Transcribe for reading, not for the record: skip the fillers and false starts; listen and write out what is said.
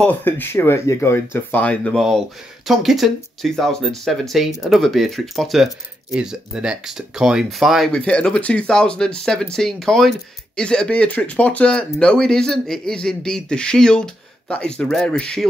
Than sure you're going to find them all. Tom Kitten, 2017, another Beatrix Potter is the next coin find. We've hit another 2017 coin. Is it a Beatrix Potter? No, it isn't. It is indeed the shield. That is the rarest shield.